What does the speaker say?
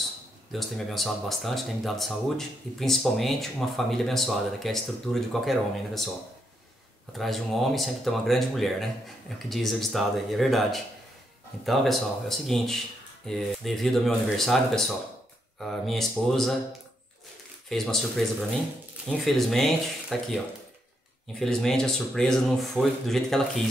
Deus tem me abençoado bastante, tem me dado saúde e principalmente uma família abençoada, né, que é a estrutura de qualquer homem, né, pessoal? Atrás de um homem sempre tem uma grande mulher, né? É o que diz o ditado aí, é verdade. Então, pessoal, é o seguinte, devido ao meu aniversário, pessoal, a minha esposa fez uma surpresa pra mim. Infelizmente, tá aqui, ó. Infelizmente a surpresa não foi do jeito que ela quis.